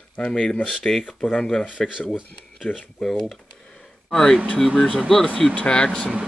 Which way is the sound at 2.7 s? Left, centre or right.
Left.